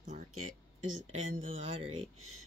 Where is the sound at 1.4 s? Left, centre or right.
Right.